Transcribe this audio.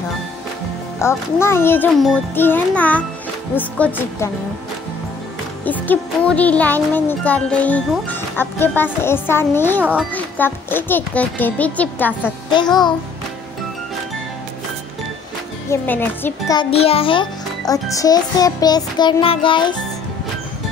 अब ना ये जो मोती है ना उसको चिपकाना है। इसकी पूरी लाइन में निकाल रही हूँ। आपके पास ऐसा नहीं हो तो आप एक एक करके भी चिपका सकते हो। ये मैंने चिपका दिया है। अच्छे से प्रेस करना गाइस।